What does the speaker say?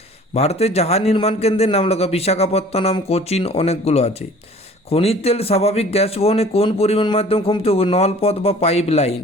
ভারতের জাহাজ নির্মাণ কেন্দ্রের নাম লেখা বিশাখাপত্তনম, কোচিন, অনেকগুলো আছে। খনিজ তেল স্বাভাবিক গ্যাস বহনে কোন পরিবহন মাধ্যম ক্ষমতা? নলপথ বা পাইপ লাইন।